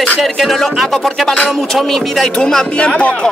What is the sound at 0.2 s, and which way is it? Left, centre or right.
Speech, centre.